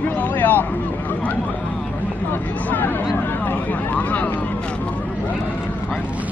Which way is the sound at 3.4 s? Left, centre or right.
Left.